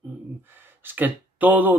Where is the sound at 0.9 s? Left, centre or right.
Right.